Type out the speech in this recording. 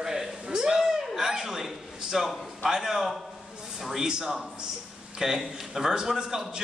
Well, actually, so I know 3 songs, okay? The first one is called